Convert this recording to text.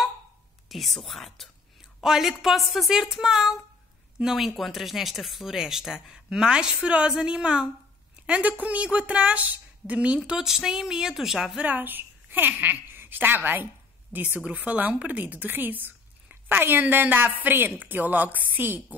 Disse o rato. Olha que posso fazer-te mal. Não encontras nesta floresta mais feroz animal. Anda comigo atrás, de mim todos têm medo, já verás. Está bem, disse o grufalão perdido de riso. Vai andando à frente que eu logo sigo.